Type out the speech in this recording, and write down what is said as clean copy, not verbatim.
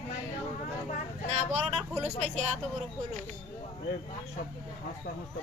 না, বড়টার খোলস পাইছি, এত বড় খোলস। সব হাসতা।